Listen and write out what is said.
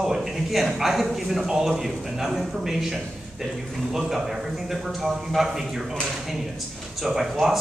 And again, I have given all of you enough information that you can look up everything that we're talking about, make your own opinions. So if I gloss